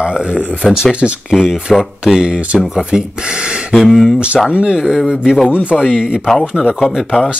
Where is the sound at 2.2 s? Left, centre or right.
Right.